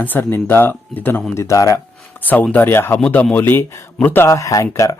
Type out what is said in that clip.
ಕ್ಯಾನ್ಸರ್ನಿಂದ ನಿಧನ ಹೊಂದಿದ್ದಾರೆ. ಸೌಂದರ್ಯ ಅಮುದಮೌಲಿ ಮೃತ ಆಂಕರ್.